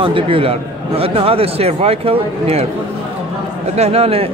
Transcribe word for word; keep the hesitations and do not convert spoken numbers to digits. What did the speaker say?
Mandibular. عندنا هذا ال cervical nerve، عندنا هنا.